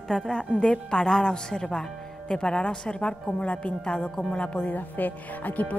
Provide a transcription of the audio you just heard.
Trata de parar a observar, de parar a observar cómo lo ha pintado, cómo lo ha podido hacer. Aquí.